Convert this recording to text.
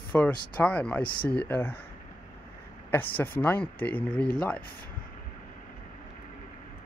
First time I see a SF90 in real life.